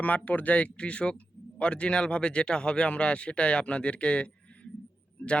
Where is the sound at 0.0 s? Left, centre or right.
Left.